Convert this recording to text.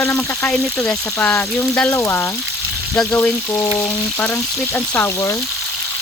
Naman kakain nito, guys. Yung dalawa, gagawin kong parang sweet and sour.